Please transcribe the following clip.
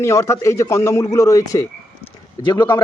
অর্থাৎ এই যে কন্দমূলগুলো রয়েছে, যেগুলোকে আমরা